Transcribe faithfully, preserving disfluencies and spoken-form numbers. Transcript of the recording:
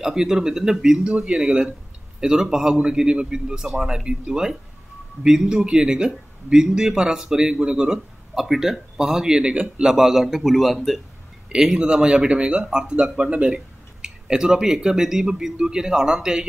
අපි එතකොට මෙතන බිංදුව කියන එක දැම්මොත් එතකොට පහ ගුණ කිරීම බිංදුව සමානයි බිංදුවයි. බිංදුව කියන එක බිංදුවේ පරස්පරයෙන් ගුණ කරොත් අපිට පහ කියන එක ලබා ගන්න පුළුවන්ද? ඒ හින්දා තමයි අපිට මේක අර්ථ දක්වන්න බැරි. එතකොට අපි එක බෙදීම බිංදුව කියන එක අනන්තයයි.